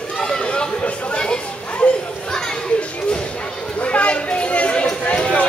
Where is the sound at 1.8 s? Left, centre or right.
Left.